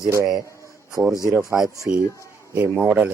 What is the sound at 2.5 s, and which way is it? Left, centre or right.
Speech, right.